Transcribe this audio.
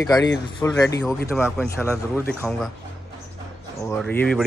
गाड़ी full ready होगी तो मैं आपको इंशाल्लाह ज़रूर दिखाऊंगा। और ये भी बड़ी।